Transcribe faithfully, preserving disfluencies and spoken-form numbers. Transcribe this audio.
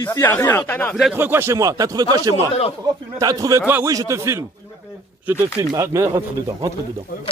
Ici, il n'y a rien. Vous avez trouvé quoi chez moi? T'as trouvé quoi chez moi? T'as trouvé quoi? Oui, je te filme. Je te filme. Ah, mais rentre dedans, rentre dedans.